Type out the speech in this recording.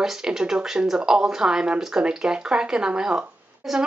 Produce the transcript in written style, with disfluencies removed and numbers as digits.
Worst introductions of all time, and I'm just gonna get cracking on my haul. So I'm